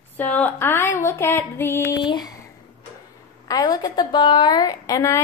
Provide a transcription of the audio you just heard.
So I look at the bar and I